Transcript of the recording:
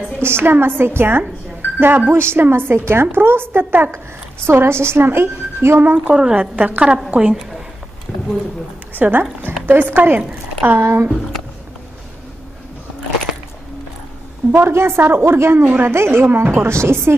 Ishlamas ekan. Да, bu ishlamas ekan. Просто так so'rash yomon ko'raveradida, qarab qo'ying. Все, да? То есть qarang, borgan sari o'rganaveradi yomon ko'rish.